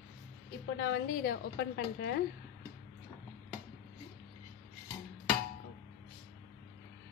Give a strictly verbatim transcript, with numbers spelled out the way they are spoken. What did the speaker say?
இப்போ நான் வந்து இதை ஓப்பன் பண்ணுறேன்.